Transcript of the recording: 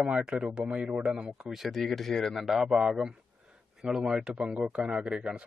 ായിട്ടുള്ളൊരു ഉപമയിലൂടെ നമുക്ക് വിശദീകരിച്ച് തരുന്നുണ്ട്. ആ ഭാഗം നിങ്ങളുമായിട്ട് പങ്കുവെക്കാൻ ആഗ്രഹിക്കുകയാണ്.